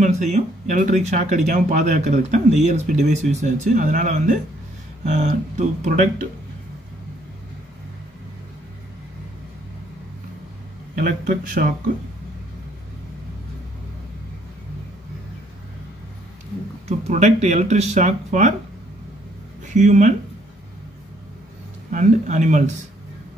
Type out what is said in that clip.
ஹியூமன்ஸையும் electric shock அடிக்காமல் பாதுகாக்கிறதுக்கு தான் இந்த ELSP device use ஆச்சு. அதனால் வந்து to protect electric shock, to protect electric shock for human and animals.